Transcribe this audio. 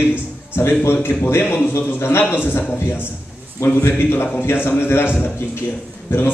Saber que podemos nosotros ganarnos esa confianza. Vuelvo y repito, la confianza no es de dársela a quien quiera, pero